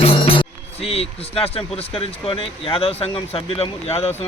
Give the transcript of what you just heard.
శ్రీ కృష్ణాష్టమి పురస్కరించుకొని యాదవ సంఘం సభ్యులము, యాదవ సంఘం.